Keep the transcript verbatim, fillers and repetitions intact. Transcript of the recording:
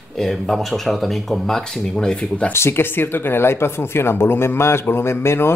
Eh, vamos a usarlo también con Mac sin ninguna dificultad. Sí que es cierto que en el iPad funcionan volumen más, volumen menos.